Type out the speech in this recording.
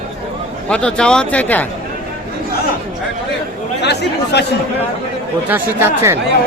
কত চাওয়া হচ্ছে এটা? 85 চাচ্ছেন।